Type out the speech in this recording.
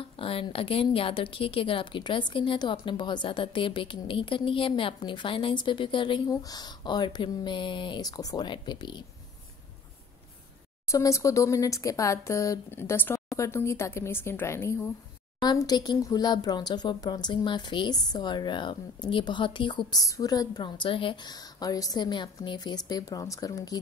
And again याद रखिए कि अगर आपकी ड्राई स्किन है तो आपने बहुत ज़्यादा देर बेकिंग नहीं करनी है। मैं अपनी फाइन लाइंस पे भी कर रही हूँ और फिर मैं इसको फोरहेड पे भी। सो मैं इसको 2 मिनट्स के बाद डस्ट ऑफ कर दूँगी ताकि मेरी स्किन ड्राई नहीं हो। I am taking Hoola bronzer for bronzing my face और ये बहुत ही खूबसूरत ब्राउन्जर है और इससे मैं अपने फेस पे ब्राउन्स करूँगी।